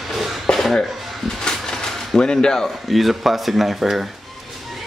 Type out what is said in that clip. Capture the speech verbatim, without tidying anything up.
All right. When in doubt, use a plastic knife right here.